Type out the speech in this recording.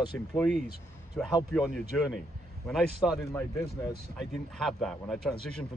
Employees to help you on your journey. When I started my business, I didn't have that. When I transitioned from